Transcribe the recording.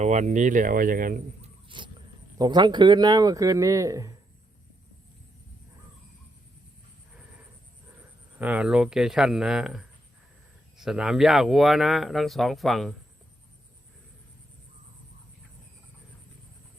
วันนี้แหละว่าอย่างนั้น ตกทั้งคืนนะเมื่อคืนนี้ Location นะ สนามหญ้าวัวนะ ทั้งสองฝั่ง